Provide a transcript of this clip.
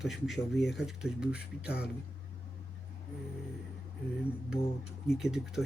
Ktoś musiał wyjechać, ktoś był w szpitalu, bo niekiedy ktoś